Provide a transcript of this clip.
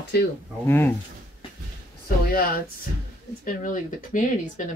Too. So yeah, it's been really, the community's been